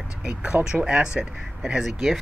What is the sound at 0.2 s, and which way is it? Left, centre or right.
Speech, right.